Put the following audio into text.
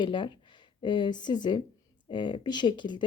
Şeyler sizi bir şekilde.